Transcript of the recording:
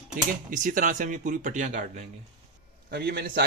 ठीक है, इसी तरह से हम ये पूरी पट्टियाँ काट लेंगे। अब ये मैंने सारी।